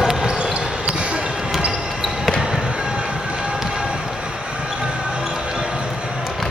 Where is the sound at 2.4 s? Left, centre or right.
Right.